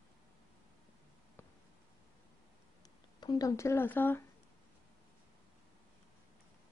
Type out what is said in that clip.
풍덩 찔러서.